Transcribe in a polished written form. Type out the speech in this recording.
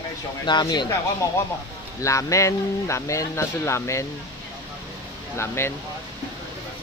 拉面，拉面，拉面，那是拉面，拉面。